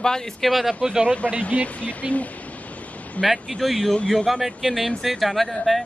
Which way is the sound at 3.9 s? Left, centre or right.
Left.